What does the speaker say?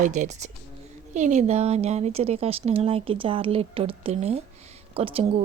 വിചാരിച്ച്. ഇനി ഇതാ ഞാൻ ചെറിയ കഷ്ണങ്ങളാക്കി ജാറിൽ ഇട്ട് കൊടുത്തിന്. കുറച്ചും.